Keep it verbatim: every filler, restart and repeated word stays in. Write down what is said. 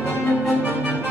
(no speech)